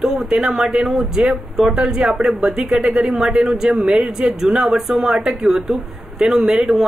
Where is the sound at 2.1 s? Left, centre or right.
Centre.